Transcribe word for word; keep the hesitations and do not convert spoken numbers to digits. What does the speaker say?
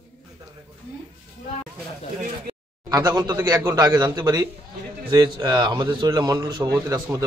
আধা ঘন্টা থেকে এক ঘন্টা আগে জানতে পারি যে আমাদের চড়িলাম মন্ডল সভাপতি রাজকুমার।